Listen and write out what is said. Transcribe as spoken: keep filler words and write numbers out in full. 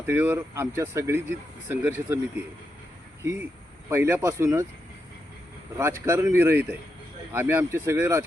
पातळीवर आमच्या सगळी जी संघर्ष समिती आहे ही पहिल्यापासूनच राजकारण विरहित आहे. आम्ही आमचे सगळे राज.